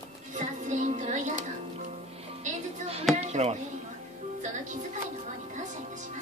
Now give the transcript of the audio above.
サースレイン・トロイアート。演説を褒められたことよりも、その気遣いの方に感謝いたします。